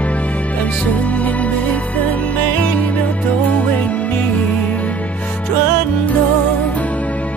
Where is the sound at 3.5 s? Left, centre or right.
Left.